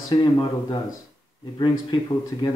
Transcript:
Cinemodel does. It brings people together.